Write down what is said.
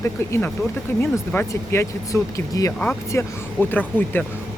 І на тортики мінус 25%. Діє акція. От рахуйте.